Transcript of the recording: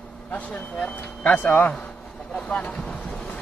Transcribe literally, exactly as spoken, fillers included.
Cash yan, sir. Cash, oh. Nagrab pa, no?